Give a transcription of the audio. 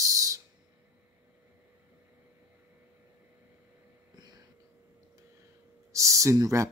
Synrap.